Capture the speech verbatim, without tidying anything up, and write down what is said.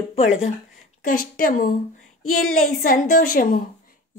எப்பொழுதும் கஷ்டமோ இல்லை சந்தோஷமோ.